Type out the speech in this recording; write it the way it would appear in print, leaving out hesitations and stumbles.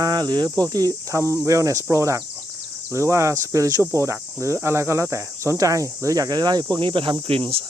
หรือพวกที่ทำ wellness product หรือว่า spiritual product หรืออะไรก็แล้วแต่สนใจ หรืออยากจะได้พวกนี้ไปทำกลิ่น